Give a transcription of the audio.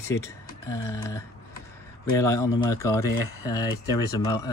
Rear light on the mudguard here. There is a